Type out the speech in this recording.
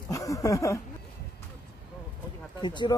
객지랑.